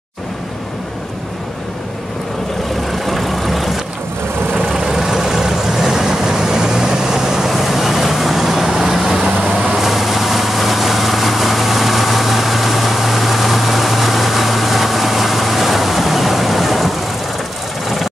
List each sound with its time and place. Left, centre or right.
2.9 s vehicle: centre
4.7 s vehicle: centre